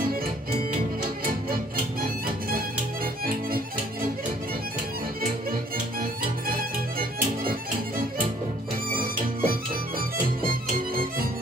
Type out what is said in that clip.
(no speech)